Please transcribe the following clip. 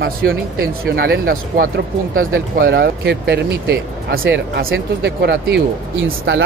Intencional en las cuatro puntas del cuadrado que permite hacer acentos decorativos, instalar.